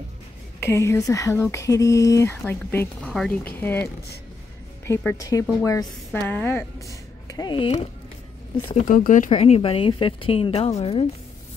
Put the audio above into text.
Okay, here's a Hello Kitty, like big party kit. Paper tableware set. Okay, this could go good for anybody. $15.